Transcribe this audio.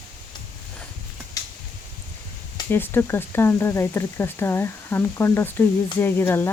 ಎಷ್ಟು ಕಷ್ಟ ಅಂದರೆ ರೈತರ ಕಷ್ಟ ಅಂದ್ಕೊಂಡಷ್ಟು ಈಸಿಯಾಗಿರಲ್ಲ.